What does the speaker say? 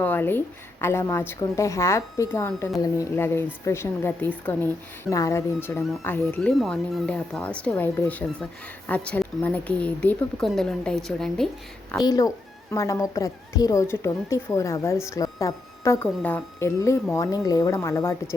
అలా మార్చుకుంటే హ్యాపీగా ఉంటుంది. వాళ్ళని ఇలాగ ఇన్స్పిరేషన్గా తీసుకొని ఆరాధించడము, ఆ ఎర్లీ మార్నింగ్ ఉండే ఆ పాజిటివ్ వైబ్రేషన్స్, మనకి దీపపు కుందులు ఉంటాయి చూడండి. ఈలో మనము ప్రతిరోజు 24 అవర్స్లో తప్పకుండా ఎర్లీ మార్నింగ్ లేవడం అలవాటు.